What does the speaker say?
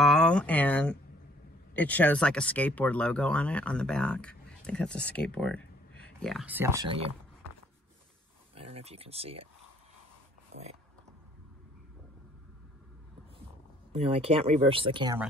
And it shows like a skateboard logo on it on the back. I think that's a skateboard. Yeah, see, I'll show you. I don't know if you can see it. Wait. No, I can't reverse the camera.